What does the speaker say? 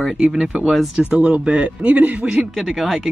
Even if it was just a little bit, even if we didn't get to go hiking.